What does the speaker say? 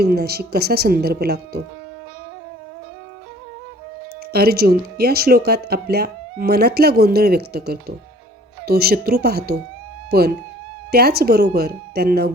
जीवनाशी कसा संदर्भ लागतो? अर्जुन या श्लोकात आपल्या मनातला गोंधळ व्यक्त करतो. तो शत्रू पाहतो, पण त्याचबरोबर त्यांना.